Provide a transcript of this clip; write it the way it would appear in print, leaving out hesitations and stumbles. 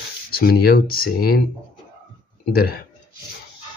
98 درهم.